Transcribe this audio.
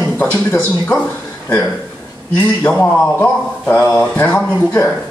준비됐습니까? 예. 이 영화가 대한민국의